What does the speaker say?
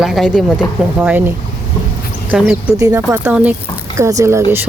লাগাই দিব, দেখবো হয়নি, কারণ এই পুদিনা পাতা অনেক কাজে লাগে।